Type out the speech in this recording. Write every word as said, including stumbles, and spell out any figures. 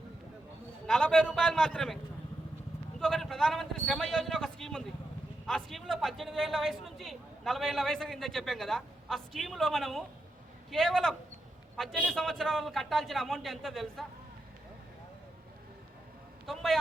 నలభై రూపాయలు మాత్రమే. ఇంకొకటి, ప్రధానమంత్రి శ్రమ యోజన ఒక స్కీమ్ ఉంది. ఆ స్కీమ్లో పద్దెనిమిది ఏళ్ళ వయసు నుంచి నలభై ఏళ్ళ వయసు కింద చెప్పాం కదా. ఆ స్కీములో మనము కేవలం పద్దెనిమిది సంవత్సరాలు కట్టాల్సిన అమౌంట్ ఎంత తెలుసా? తొంభై.